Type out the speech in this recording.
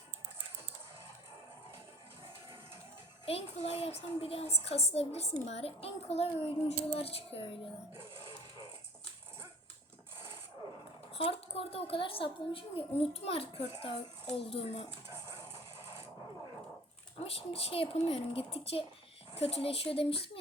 En kolay yapsam biraz kasılabilirsin bari. En kolay oyuncular çıkıyor öyle de. Hardcore'da o kadar saplamışım ki unuttum hardcore'da olduğumu. Ama şimdi şey yapamıyorum. Gittikçe kötüleşiyor demiştim ya.